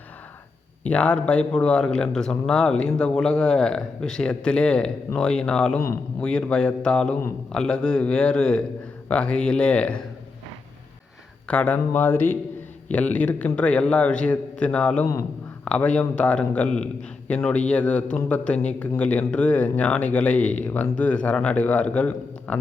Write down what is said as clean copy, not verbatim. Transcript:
யார் பயப்படுவார்கள் என்று சொன்னால், இந்த உலக விஷயத்திலே நோயினாலும் உயிர் பயத்தாலும் அல்லது வேறு வகையிலே கடன் மாதிரி இருக்கின்ற எல்லா விஷயத்தினாலும் அபயம் தாருங்கள், என்னுடைய துன்பத்தை நீக்குங்கள் என்று ஞானிகளை வந்து சரணடைவார்கள்.